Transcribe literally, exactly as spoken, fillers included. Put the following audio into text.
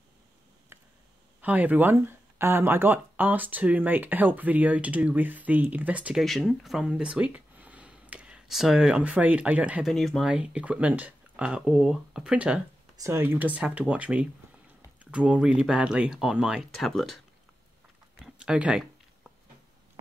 Hi everyone. Um, I got asked to make a help video to do with the investigation from this week. So I'm afraid I don't have any of my equipment uh, or a printer, so you'll just have to watch me draw really badly on my tablet. Okay.